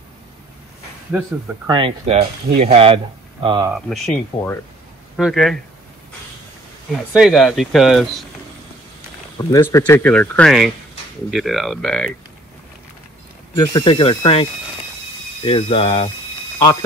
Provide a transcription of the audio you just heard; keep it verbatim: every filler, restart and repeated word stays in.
This is the crank that he had uh, machined for it. Okay. And I say that because from this particular crank, let me get it out of the bag. This particular crank is uh,